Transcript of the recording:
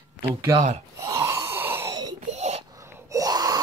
Oh God.